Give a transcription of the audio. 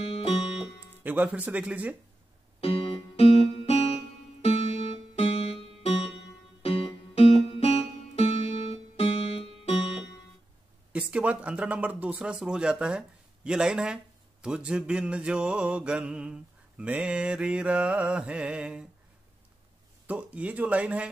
एक बार फिर से देख लीजिए। इसके बाद अंतरा नंबर दूसरा शुरू हो जाता है। ये लाइन है, तुझ बिन जोगन मेरी राहें। तो ये जो लाइन है।